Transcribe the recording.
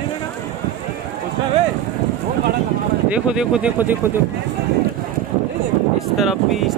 देखो देखो देखो देखो देखो, इस तरफ भी, इस।